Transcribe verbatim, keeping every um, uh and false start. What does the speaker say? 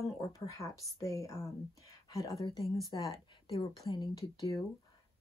Or perhaps they um, had other things that they were planning to do.